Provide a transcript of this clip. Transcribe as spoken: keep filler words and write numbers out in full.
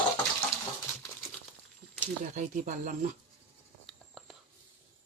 দেখাইতে পারলাম না।